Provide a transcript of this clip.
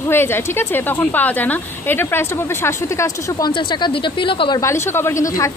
হয়ে যায়, ঠিক আছে, তখন পাওয়া যায় না। এটার প্রাইসটা পড়বে 700 থেকে 850 টাকা। দুইটা পিলো কভার, বালিশের কভার কিন্তু।